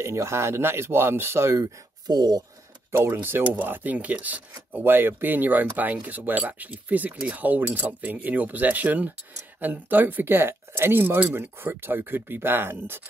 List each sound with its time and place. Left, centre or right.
0.0 s speech: right
1.6 s speech: right
3.0 s speech: right